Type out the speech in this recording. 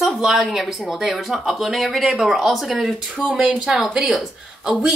Still vlogging every single day. We're just not uploading every day, but we're also gonna do 2 main channel videos a week.